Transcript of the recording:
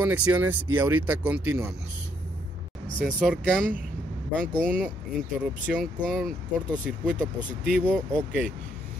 Conexiones y ahorita continuamos. Sensor CAM, banco 1, interrupción con cortocircuito positivo, ok.